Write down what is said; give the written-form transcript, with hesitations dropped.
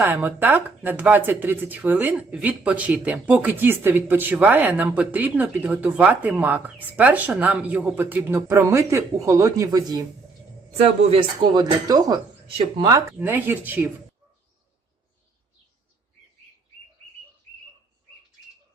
Так на 20-30 хвилин відпочити. Поки тісто відпочиває, нам потрібно підготувати мак. Спершу нам його потрібно промити у холодній воді. Це обов'язково для того, щоб мак не гірчив.